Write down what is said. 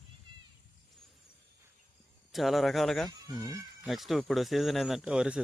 చాలా రకాలుగా. నెక్స్ట్ ఇప్పుడు సీజన్ ఏంటంటే వరి సీజన్.